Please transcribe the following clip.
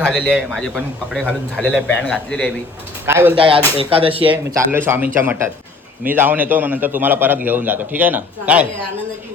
झालेली आहे, माझे पण कपडे घालून झालेले आहे, पॅन्ट घातलेली आहे मी. काय बोलताय, आज एकादशी आहे, मी चाललोय स्वामींच्या मठात. मी जाऊन येतो, मग नंतर तुम्हाला परत घेऊन जातो, ठीक आहे ना? काय? आनंदाची.